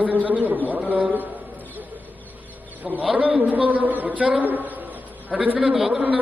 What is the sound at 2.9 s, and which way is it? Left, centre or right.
Speech, centre.